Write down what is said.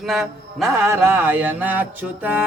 నారాయణాచ్యుత.